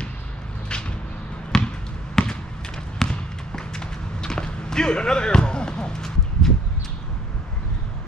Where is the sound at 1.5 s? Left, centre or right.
Centre.